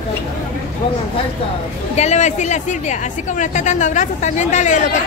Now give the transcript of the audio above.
Ya le va a decir la Silvia, así como le está dando abrazos, también dale de lo que